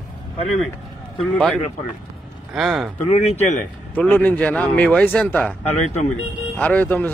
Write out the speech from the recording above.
పరిమి తుళ్ళూరు దగ్గర పరిమి. తుళ్ళూరు నుంచేలే. తుళ్ళూరు నుంచేనా? మీ వయసు ఎంత? 69. 69.